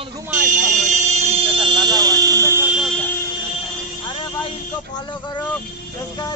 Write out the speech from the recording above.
अरे भाई इनको फॉलो करो, सब्सक्राइब।